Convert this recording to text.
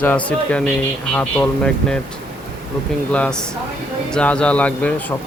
সিটকানি, হাতল, magnet, looking glass যা যা লাগবে সব।